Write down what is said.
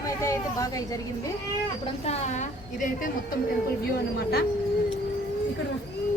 అయితే బాగా జరిగింది. ఇప్పుడంతా ఇదైతే మొత్తం టెంపుల్ వ్యూ అనమాట. ఇక్కడ.